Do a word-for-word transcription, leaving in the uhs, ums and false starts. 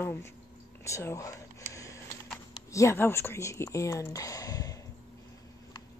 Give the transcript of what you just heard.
Um, so, yeah, that was crazy, and.